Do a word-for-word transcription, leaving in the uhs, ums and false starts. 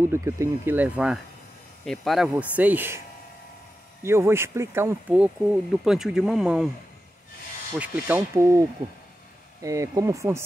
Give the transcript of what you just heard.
Que eu tenho que levar é, para vocês. E eu vou explicar um pouco do plantio de mamão. Vou explicar um pouco é, como funciona.